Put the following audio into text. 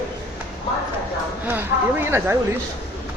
Ieu mah ina jauh, Lis.